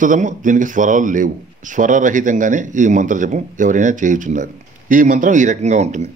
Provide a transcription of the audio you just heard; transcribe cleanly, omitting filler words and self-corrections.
ప్రస్తుతము దీనికి స్వరాలు లేవు. స్వరరహితంగానే ఈ మంత్రజపం ఎవరైనా చేయుచున్నారు. ఈ మంత్రం ఈ రకంగా ఉంటుంది.